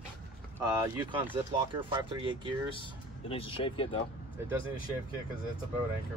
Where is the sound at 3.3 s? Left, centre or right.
Centre.